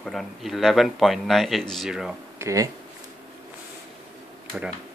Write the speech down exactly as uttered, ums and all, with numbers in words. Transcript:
Hold on, eleven point nine eight zero. Okay. Hold on.